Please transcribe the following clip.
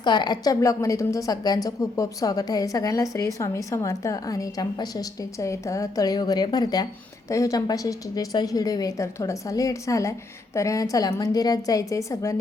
नमस्कार, आजच्या ब्लॉगमध्ये तुमचं सगळ्यांचं खूप खूप स्वागत आहे. सगळ्यांना श्री स्वामी समर्थ. आणि चंपाषष्ठीचं इथं तळी वगैरे भरत्या. तर ह्यो चंपाषष्ठीचा व्हिडिओ आहे, तर थोडासा लेट झाला आहे. तर चला मंदिरात जायचं आहे सगळं.